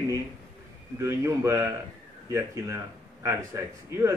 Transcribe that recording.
Ndio nyumba ya kina Ali Sykes. Hiyo.